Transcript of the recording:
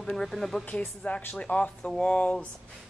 I've been ripping the bookcases actually off the walls.